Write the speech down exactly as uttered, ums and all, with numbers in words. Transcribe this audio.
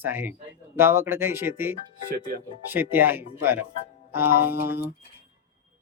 आहे. गावाकडे काही शेती? शेती आहे. शेती आहे, बरं. अं,